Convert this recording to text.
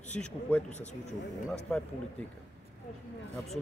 Всичко, което се случва около нас, това е политика. Абсолютно.